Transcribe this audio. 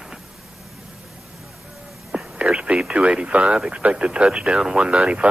Airspeed 285, expected touchdown 195.